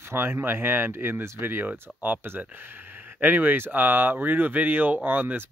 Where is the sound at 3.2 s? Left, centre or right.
Right.